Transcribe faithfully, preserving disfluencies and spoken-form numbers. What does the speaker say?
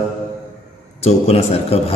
चौकोनासारखा भाग.